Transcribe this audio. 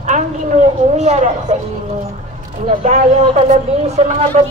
Ang Ginoo yara sa imo. Ginadayaw ka labi sa mga